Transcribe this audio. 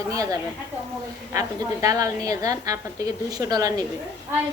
নিয়ে যাবেন। আপনি যদি দালাল নিয়ে যান, আপনার থেকে $200 নেবে।